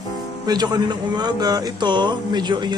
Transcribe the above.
Medyo kaninang umaga, ito, medyo ayan.